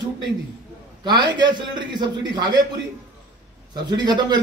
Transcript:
छूट नहीं दी। कहाँ है गैस सिलेंडर की सब्सिडी? खा गए पूरी सब्सिडी खत्म कर।